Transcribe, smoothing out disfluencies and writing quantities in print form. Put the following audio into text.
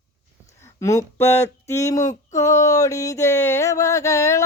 മുപ്പത്തിമുക്കോടി ദേവകള.